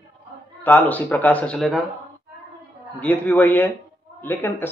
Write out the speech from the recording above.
ताल उसी प्रकार से चलेगा, गीत भी वही है, लेकिन।